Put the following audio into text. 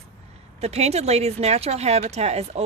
The painted lady's natural habitat is